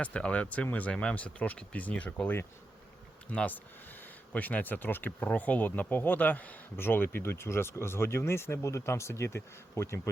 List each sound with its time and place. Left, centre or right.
0.0 s speech: centre; by 10.0 s left